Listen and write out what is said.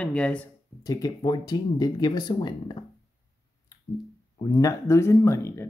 Guys, ticket 14 did give us a win. We're not losing money.